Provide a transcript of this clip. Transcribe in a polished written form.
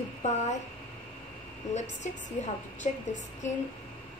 You buy lipsticks, you have to check the skin.